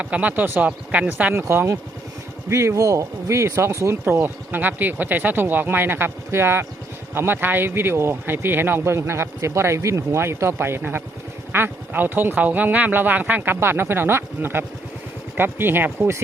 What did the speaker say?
ก็มาทดสอบกันสั่นของ vivo V20 Pro นะครับ ที่ขวัญใจชาวทุ่งออกใหม่นะครับ เพื่อเอามาถ่ายวิดีโอให้พี่ให้น้องเบิ่งนะครับจะบ่ได้วิ่นหัวอีกต่อไปนะครับอ่ะเอาธงเขางามๆระหว่างทางกลับบ้านเนาะพี่น้องเนาะนะครับ กับอีแหบคู่